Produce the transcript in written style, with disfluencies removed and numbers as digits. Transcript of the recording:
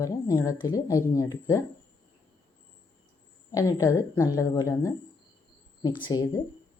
നീളത്തിൽ അരിഞ്ഞെടുക്കുക. എന്നിട്ടത് നല്ലതുപോലെ ഒന്ന് മിക്സ് ചെയ്ത്.